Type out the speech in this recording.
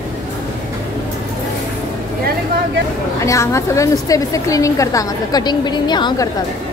आनी हांगा सगळें नुस्तें बिस्तें क्लिनींग करता, हांगासर कटिंग बिटींग न्ही हांगा करतात.